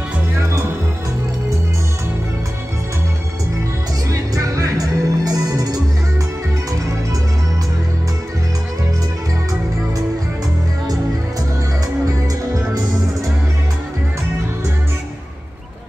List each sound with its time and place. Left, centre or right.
4.1 s music: right